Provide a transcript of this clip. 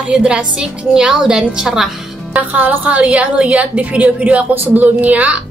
Hidrasi, kenyal, dan cerah. Nah, kalau kalian lihat di video-video aku sebelumnya,